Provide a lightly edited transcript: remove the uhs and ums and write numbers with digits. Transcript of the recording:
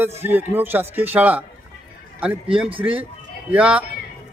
ही एकमेव शासकीय शाळा आणि PM Shri या.